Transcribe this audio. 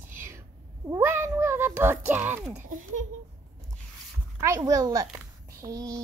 When will the book end? I will look. Page.